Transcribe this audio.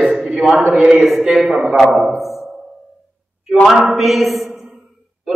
If you want to really escape from problems, if you want peace, do